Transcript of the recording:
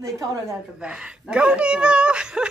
They told her that at the vet. Go Diva!